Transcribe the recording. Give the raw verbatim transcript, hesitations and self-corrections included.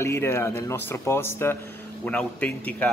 Linea nel nostro post un'autentica.